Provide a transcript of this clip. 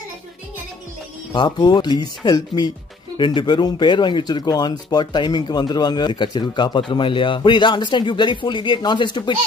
Papu, please help me. ரெண்டு பேரும் பேர் வாங்கி வச்சிருக்கோம். ஆன் ஸ்பாட் டைமிங்க்கு வந்துருவாங்க. கச்சேரி காப்பாத்துருமா இல்லையா? புரியுதா? Understand you bloody fool idiot nonsense stupid.